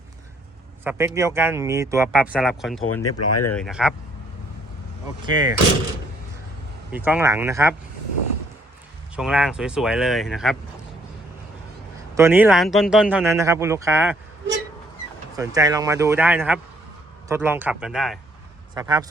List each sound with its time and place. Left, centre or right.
0.9 s speech: centre
2.8 s speech: left
3.5 s speech: centre
5.3 s speech: centre
6.9 s speech: centre
9.1 s speech: centre
12.1 s speech: centre
15.4 s speech: centre